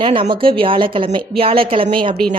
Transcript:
நமக்கு வியாழக்கிழமை. வியாழக்கிழமை அப்படின்னா.